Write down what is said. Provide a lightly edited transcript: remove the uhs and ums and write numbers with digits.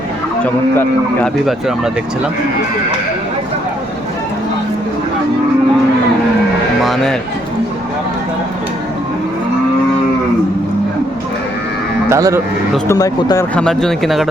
চমৎকার গাভী বাছুর আমরা দেখছিলাম। মানের। তাহলে রুস্তম ভাই কোথাকার খামার জন্য কেনাকাটা?